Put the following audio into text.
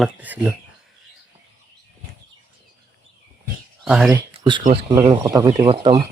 লাগতেছিল। আরে পুষ্কু পাস্কুর লগে কথা কইতে পারতাম।